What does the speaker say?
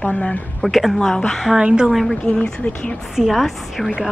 On them. We're getting low behind the Lamborghini so they can't see us. Here we go.